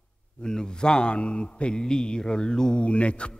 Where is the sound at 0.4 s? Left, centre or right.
Centre.